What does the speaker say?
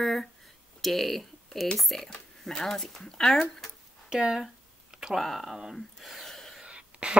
D et C. Mais allons-y. 1, 2, 3.